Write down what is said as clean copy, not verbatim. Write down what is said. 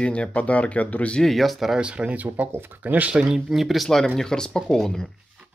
Подарки от друзей я стараюсь хранить в упаковках. Конечно, не прислали мне их распакованными.